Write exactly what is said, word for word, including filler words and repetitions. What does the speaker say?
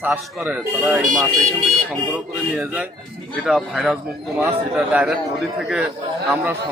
চাষ করে তারা এই মাছ এখান থেকে সংগ্রহ করে নিয়ে যায়। এটা ভাইরাস মুক্ত মাছ, এটা ডাইরেক্ট নদী থেকে আমরা।